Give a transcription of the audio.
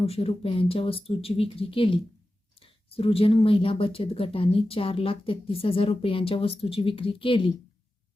900 रुपयांच्या वस्तूची विक्री केली. सृजन महिला बचत गटाने 4,33,000 रुपयांच्या वस्तूची विक्री केली.